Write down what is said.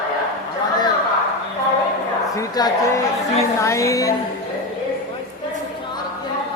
আমাদের সিট আছে C9।